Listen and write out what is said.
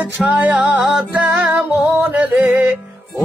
ছায়া তেমন রে।